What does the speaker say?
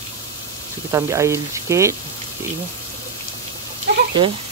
So kita ambil air sikit. Okay.